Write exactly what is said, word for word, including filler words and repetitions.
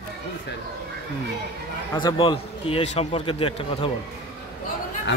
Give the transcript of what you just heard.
হুম। আচ্ছা বল, কি এই সম্পর্কে দু একটা কথা বল।